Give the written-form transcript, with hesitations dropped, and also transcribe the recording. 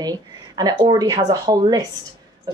And it already has a whole list of